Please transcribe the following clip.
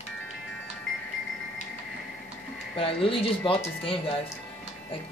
But I literally just bought this game, guys. Like,